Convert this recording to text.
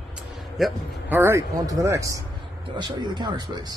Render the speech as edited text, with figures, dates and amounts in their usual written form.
Yep. All right, on to the next. Did I show you the counter space?